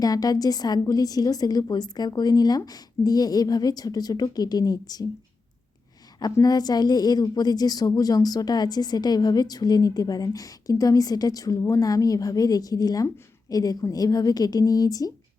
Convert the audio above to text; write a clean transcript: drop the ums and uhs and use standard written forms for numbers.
ডাঁটার যে শাকগুলি ছিল সেগুলো পরিষ্কার করে নিলাম, দিয়ে এভাবে ছোট ছোট কেটে নিচ্ছি। আপনারা চাইলে এর উপরে যে সবুজ অংশটা আছে সেটা এভাবে ছুলে নিতে পারেন, কিন্তু আমি সেটা ছুলবো না, আমি এভাবেই রেখে দিলাম। এই দেখুন, এভাবে কেটে নিয়েছি।